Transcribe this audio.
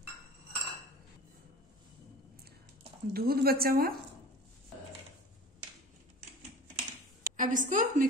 दूध बचा हुआ। अब इसको।